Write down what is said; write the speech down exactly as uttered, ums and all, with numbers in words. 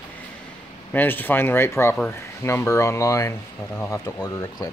Managed to find the right proper number online, but I'll have to order a clip.